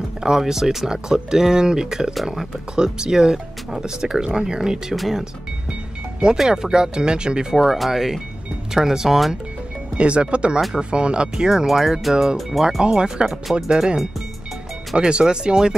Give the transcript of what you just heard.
Obviously it's not clipped in because I don't have the clips yet. Oh, the sticker's on here. I need two hands. One thing I forgot to mention before I turn this on is I put the microphone up here and wired the wire. Oh, I forgot to plug that in. Okay, so that's the only thing.